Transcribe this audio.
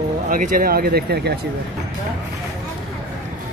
तो आगे चलें, आगे देखते हैं क्या चीज़ है।